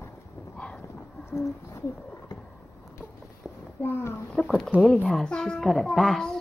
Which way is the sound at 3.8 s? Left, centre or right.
Left.